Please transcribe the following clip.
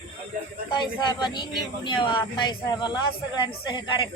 ताईसाहेबांनी निवडून यावा. ताईसाहेबाला सगळ्यांनी सहकार्य.